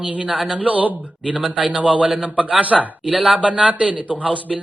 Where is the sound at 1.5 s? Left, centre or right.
Right.